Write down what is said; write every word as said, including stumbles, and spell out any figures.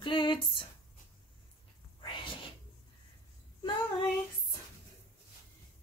Glutes. Really nice.